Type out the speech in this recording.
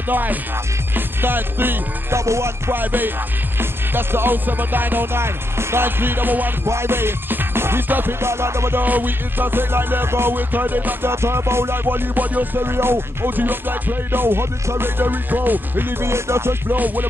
9 93 1158. That's the 07909 931158. We step it down like never know. We intersect like Lego. We turning up the turbo like volume on your stereo. Hold you up like Play-Doh. Obliterate the Rico. Alleviate the stress blow. With a